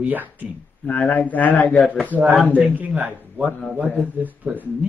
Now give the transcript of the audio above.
Reacting. I like that. So I'm thinking like, what does this person